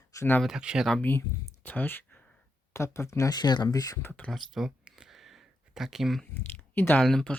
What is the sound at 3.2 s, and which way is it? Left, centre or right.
Speech, left.